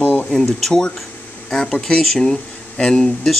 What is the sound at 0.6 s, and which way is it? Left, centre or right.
Speech, centre.